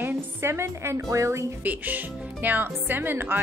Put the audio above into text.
And salmon and oily fish. Now, salmon I